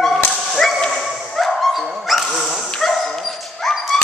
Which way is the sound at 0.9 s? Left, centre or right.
Centre.